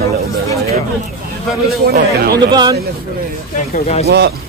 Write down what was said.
A little bit there, yeah. On the van. Thank you, guys. What?